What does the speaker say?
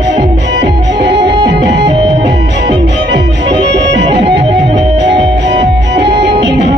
(no speech)